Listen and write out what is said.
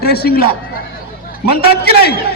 ड्रेसिंगला म्हणतात की नाही?